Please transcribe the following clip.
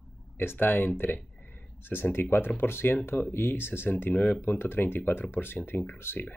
Está entre 64% y 69.34% inclusive.